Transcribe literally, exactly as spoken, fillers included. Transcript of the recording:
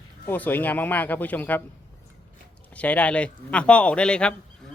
โอ้สวยงามมากๆครับผู้ชมครับ ใช้ได้เลยอ่ะพ่อออกได้เลยครับ